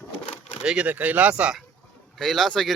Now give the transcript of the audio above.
ಹೇಗಿದೆ ಕೈಲಾಸ, ಕೈಲಾಸಗಿರಿ.